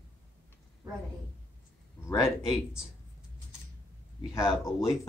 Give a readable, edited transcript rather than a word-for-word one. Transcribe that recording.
Red 8. Red 8. We have Olathe